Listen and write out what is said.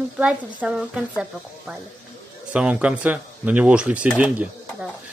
Платье в самом конце покупали. В самом конце? На него ушли все деньги? Да.